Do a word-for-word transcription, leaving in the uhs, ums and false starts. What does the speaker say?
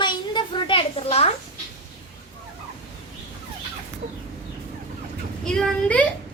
இந்த ஃப்ரூட்டை எடுத்துடலாம். இது வந்து.